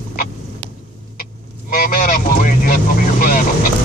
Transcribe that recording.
Momentum, Luigi, that's gonna be your friend.